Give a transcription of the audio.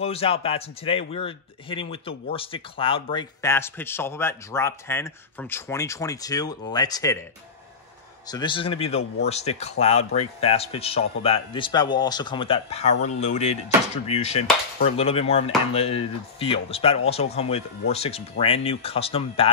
Closeout bats, and today we're hitting with the Warstic Cloudbreak Fast Pitch Softball Bat Drop 10 from 2022. Let's hit it. So this is going to be the Warstic Cloudbreak Fast Pitch Softball Bat. This bat will also come with that power-loaded distribution for a little bit more of an endless feel. This bat will also come with Warstic's brand new custom bat.